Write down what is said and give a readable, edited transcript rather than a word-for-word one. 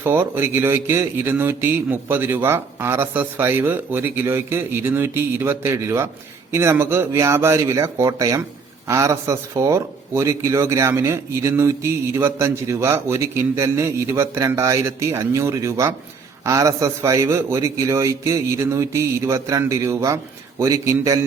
4 ഒരു കിലോയ്ക്ക് 230 രൂപ. RSS 5 ഒരു കിലോയ്ക്ക് 227 രൂപ. ഇനി നമുക്ക് വ്യാപാരി വില കോട്ടയം. RSS 4 ഒരു കിലോഗ്രാമിന് 225 രൂപ, ഒരു ക്വിന്റലിന് 22,500 രൂപ. RSS 5 ഒരു കിലോയ്ക്ക് 222 രൂപ, ഒരു ക്വിന്റലിന്.